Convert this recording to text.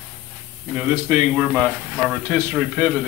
You know, this being where my rotisserie pivot